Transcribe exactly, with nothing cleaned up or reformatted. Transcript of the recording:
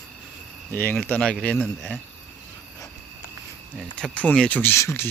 여행을 떠나기로 했는데, 예, 태풍의 중심지.